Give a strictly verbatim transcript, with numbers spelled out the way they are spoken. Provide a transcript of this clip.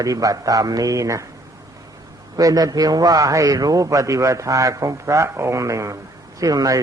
ฏิบัติตามนี้นะ เป็นแต่เพียงว่าให้รู้ปฏิปทาของพระองค์หนึ่งซึ่งใน